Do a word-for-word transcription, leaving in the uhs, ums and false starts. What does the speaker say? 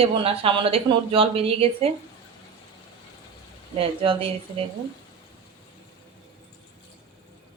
দেবো না, সামান্য। দেখুন ওর জল বেরিয়ে গেছে, জল দিয়ে দিচ্ছি দেখুন।